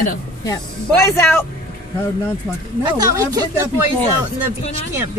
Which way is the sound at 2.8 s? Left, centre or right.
Centre.